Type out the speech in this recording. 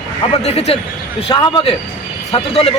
আপনারা দেখেছেন যে শাহবাগে ছাত্রদল এবং